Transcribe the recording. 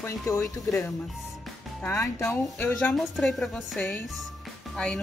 58 gramas, tá? Então, eu já mostrei pra vocês aí no